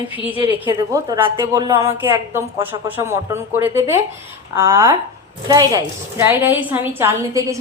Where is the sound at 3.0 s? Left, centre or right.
Centre.